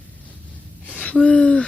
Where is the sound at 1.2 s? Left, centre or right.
Left.